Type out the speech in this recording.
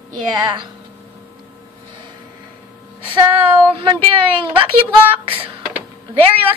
Yeah. So, I'm doing Lucky Blocks, very